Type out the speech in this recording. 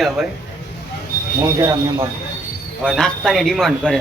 ભાઈ મોંઘેરા મહેમાન હવે નાસ્તાની ડિમાન્ડ કરે.